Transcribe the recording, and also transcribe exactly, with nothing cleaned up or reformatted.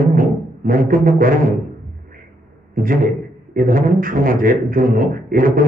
মন্তব্য করেনি যে এ ধরনের সমাজের জন্য এরকম।